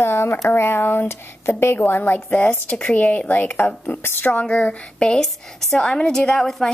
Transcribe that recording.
Around the big one like this to create like a stronger base. So I'm going to do that with my